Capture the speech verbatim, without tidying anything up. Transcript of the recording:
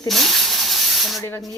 ನೋಡಿ, ಇವಾಗ.